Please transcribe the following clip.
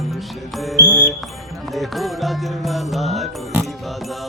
রে, দেহ রাজের মেলা রই বাজার।